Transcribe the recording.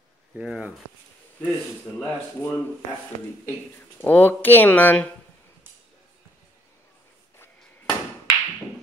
Yeah. This is the last one after the 8. Okay, man.